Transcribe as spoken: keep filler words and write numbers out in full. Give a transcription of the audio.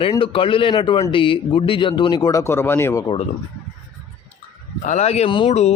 రెండు కళ్ళు లేనటువంటి గుడ్డి జంతువుని కూడా కుర్బానీ ఇవ్వకూడదు. అలాగే మూడు.